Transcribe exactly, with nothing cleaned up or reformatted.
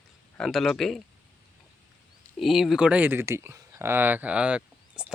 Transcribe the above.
అంతలోకి ఇవి కూడా ఎదుగుతాయి.